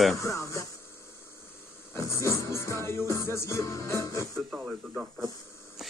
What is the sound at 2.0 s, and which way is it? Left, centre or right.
Music, left.